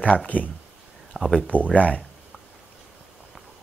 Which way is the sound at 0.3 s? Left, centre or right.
Left.